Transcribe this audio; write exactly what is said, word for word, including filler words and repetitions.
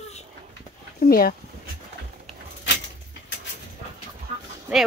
Come here. There.